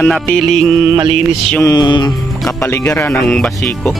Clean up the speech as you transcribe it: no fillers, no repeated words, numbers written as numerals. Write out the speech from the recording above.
Natiling malinis yung kapaligiran ng Baseco.